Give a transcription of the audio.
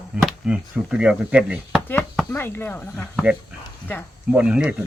นี่สูตรตัวเดียวก็เจ็ดเลย 7มาอีกแล้วนะคะ เจ็ด จ้ะ บนนี่ตัว